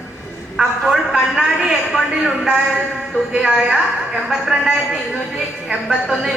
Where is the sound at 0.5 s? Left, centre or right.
Centre.